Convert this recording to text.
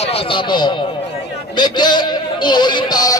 Pasa moo. Meke un holi taawan